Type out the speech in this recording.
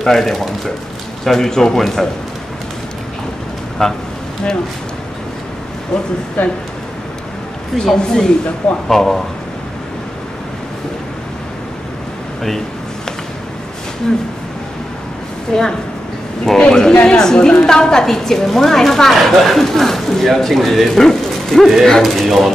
带一点黄色，下去做混合。啊？没有，我只是在重复你的话。哦。你。嗯。怎样？欸，你是恁兜家己种的，无爱较歹。伊遐穿一个番薯哦。